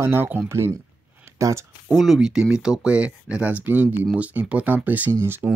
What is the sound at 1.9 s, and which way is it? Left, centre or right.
Speech, centre.